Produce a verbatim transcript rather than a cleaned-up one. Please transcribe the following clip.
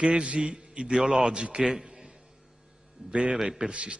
Chesi ideologiche vere e persistenti.